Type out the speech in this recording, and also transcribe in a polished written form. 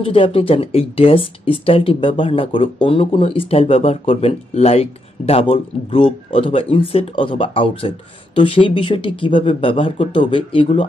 যদি আপনি চান এই ড্যাশড স্টাইলটি ব্যবহার না করে অন্য কোনো স্টাইল ব্যবহার করবেন, like double, group অথবা ইনসেট অথবা আউটসেট, তো সেই বিষয়টি কিভাবে ব্যবহার করতে হবে এগুলো।